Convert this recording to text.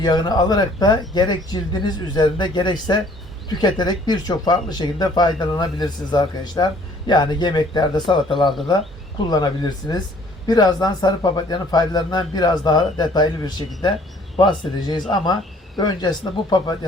Yağını alarak da gerek cildiniz üzerinde gerekse tüketerek birçok farklı şekilde faydalanabilirsiniz arkadaşlar. Yani yemeklerde, salatalarda da kullanabilirsiniz. Birazdan sarı papatyanın faydalarından biraz daha detaylı bir şekilde bahsedeceğiz ama öncesinde bu papatya